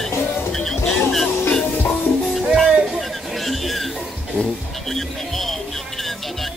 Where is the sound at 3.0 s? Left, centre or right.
Centre.